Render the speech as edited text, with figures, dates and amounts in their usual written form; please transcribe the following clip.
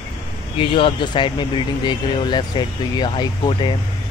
ये जो आप जो साइड में बिल्डिंग देख रहे हो लेफ्ट साइड पे, ये हाई कोर्ट है।